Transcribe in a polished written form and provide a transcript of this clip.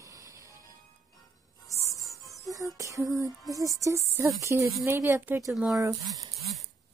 So cute. This is just so cute. Maybe after tomorrow.